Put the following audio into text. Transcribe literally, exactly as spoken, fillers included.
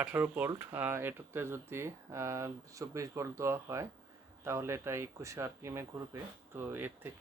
আঠারো ভোল্ট, এটাতে যদি চব্বিশ ভোল্ট দেওয়া হয় তাহলে এটা একুশে আরপিএমে ঘুরবে। তো এর থেকে।